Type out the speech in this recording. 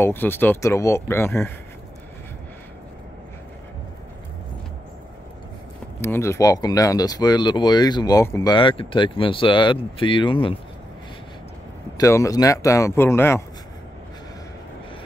Dogs and stuff that I walk down here. I'll just walk them down this way a little ways and walk them back and take them inside and feed them and tell them it's nap time and put them down.